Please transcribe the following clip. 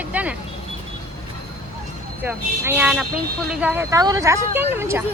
ને જો અહીંયા આના પિંક ફૂલ લીધા છે. તારું ઓલું જાસૂદ ક્યાં ગયું મનીષા?